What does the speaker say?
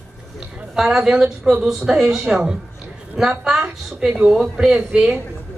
Para a venda de produtos da região. Na parte superior, prevê.